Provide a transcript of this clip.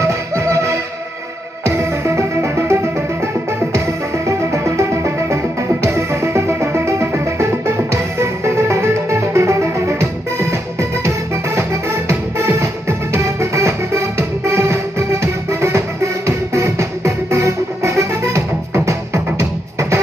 (no speech)